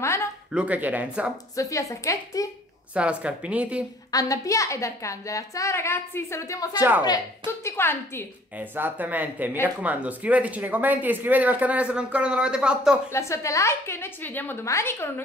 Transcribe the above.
Mano, Luca Chiarenza, Sofia Sacchetti, Sara Scarpiniti, Anna Pia ed Arcangela. Ciao ragazzi, salutiamo sempre Ciao. Tutti quanti. Esattamente, mi raccomando, scriveteci nei commenti e iscrivetevi al canale se ancora non l'avete fatto. Lasciate like e noi ci vediamo domani con un nuovo